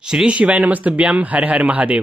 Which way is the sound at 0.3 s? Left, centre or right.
Right.